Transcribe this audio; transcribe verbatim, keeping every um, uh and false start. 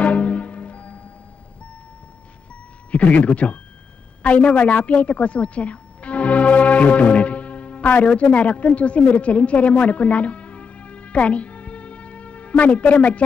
ఇక్కడికి ఎందుకు వచ్చావు? అయినా వాళ్ళ ఆప్యాయత కోసం వచ్చాను. ఏమిటి అనేది? ఆ రోజు నా రక్తం చూసి మీరు చెలించారేమో అనుకున్నాను, కానీ మనిద్దరి మధ్య.